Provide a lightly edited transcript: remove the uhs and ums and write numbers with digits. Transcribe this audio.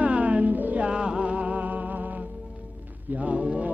下，叫我。